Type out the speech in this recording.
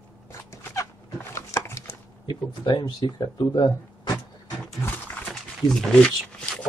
И попытаемся их оттуда извлечь.